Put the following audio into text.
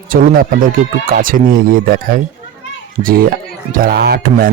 চলুন আপনাদেরকে একটু কাছে নিয়ে গিয়ে দেখাই যে যারা আর্টম্যান।